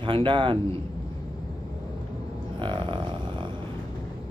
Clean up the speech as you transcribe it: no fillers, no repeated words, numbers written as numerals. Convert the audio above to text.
ทางด้าน